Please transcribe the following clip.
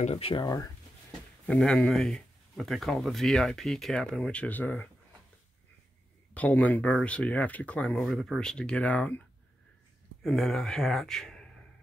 Stand-up shower. And then the what they call the VIP cabin, which is a Pullman berth, so you have to climb over the person to get out. And then a hatch.